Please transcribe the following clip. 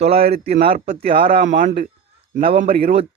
1946ஆம் ஆண்டு நவம்பர்.